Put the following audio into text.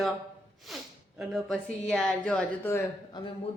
અને પછી યાર જો હજુ તો અમે.